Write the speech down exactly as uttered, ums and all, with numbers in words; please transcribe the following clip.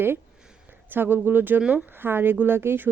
ছাগলগুলোর জন্য। আর এগুলাকেই।